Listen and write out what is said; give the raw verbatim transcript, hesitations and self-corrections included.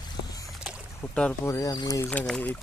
ফোটার পরে আমি এই জায়গায়।